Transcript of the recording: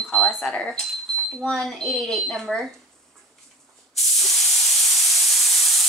Call us at our 1-888 number.